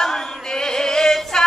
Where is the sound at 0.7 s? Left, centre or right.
Centre.